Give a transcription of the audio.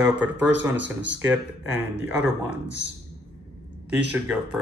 So for the first one, it's gonna skip, and the other ones, these should go first.